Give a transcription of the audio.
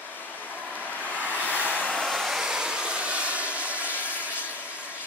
(no speech)